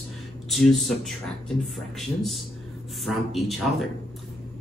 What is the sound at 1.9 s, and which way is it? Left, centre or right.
A man's voice, centre.